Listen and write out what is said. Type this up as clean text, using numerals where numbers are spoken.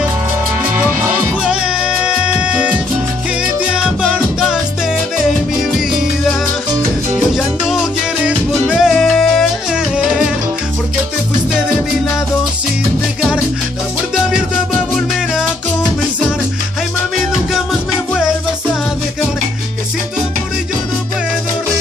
¿Y cómo fue que te apartaste de mi vida? Y hoy ya no quieres volver, porque te fuiste de mi lado sin dejar la puerta abierta para volver a comenzar. Ay, mami, nunca más me vuelvas a dejar, que sin tu amor yo no puedo.